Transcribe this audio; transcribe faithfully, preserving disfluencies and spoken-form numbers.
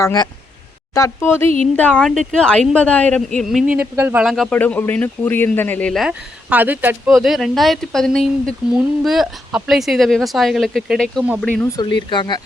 தற்போது இந்த ஆண்டுக்கு ஐம்பதாயிரம் மின் இணைப்புகள் வழங்கப்படும் அப்படின்னு கூறியிருந்த நிலையில், அது தற்போது ரெண்டாயிரத்தி பதினைந்துக்கு முன்பு அப்ளை செய்த விவசாயிகளுக்கு கிடைக்கும் அப்படின்னு சொல்லியிருக்காங்க.